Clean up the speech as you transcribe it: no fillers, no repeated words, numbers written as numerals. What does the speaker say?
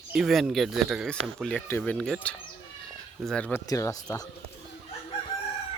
Event gate, যেটাকে simply একটা event gate, জারবাতির রাস্তা।